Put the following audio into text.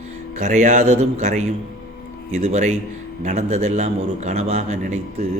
கரையாததும் கரையும். இதுவரை நடந்ததெல்லாம் ஒரு கனவாக நினைத்து.